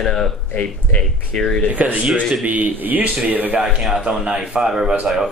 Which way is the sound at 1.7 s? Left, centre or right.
Right.